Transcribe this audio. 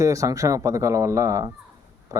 సంక్షేమ పథకాల వల్ల.